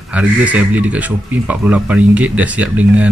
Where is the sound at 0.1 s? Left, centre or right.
Centre.